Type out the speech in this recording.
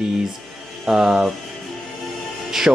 These show.